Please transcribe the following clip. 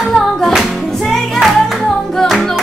Longer, can take it any longer. No.